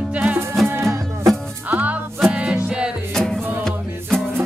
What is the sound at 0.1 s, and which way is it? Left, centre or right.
Music, centre.